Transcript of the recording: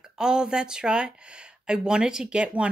Oh, that's right. I wanted to get one.